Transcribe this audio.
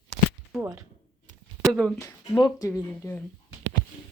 Bu var. Bok gibi biliyorum.